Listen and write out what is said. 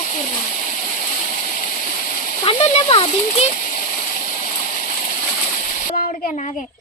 పండు లేవా దీనికి? మామిడికాయ నాకే.